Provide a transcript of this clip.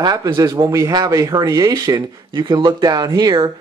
What happens is when we have a herniation, you can look down here.